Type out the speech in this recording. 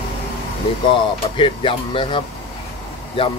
นี่ก็ประเภทยำนะครับ ยำ